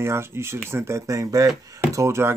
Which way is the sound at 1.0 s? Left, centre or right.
Right.